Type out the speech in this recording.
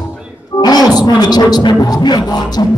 All Smyrna church members, we are going to